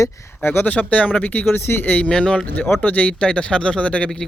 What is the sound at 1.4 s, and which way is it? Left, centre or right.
Speech, left.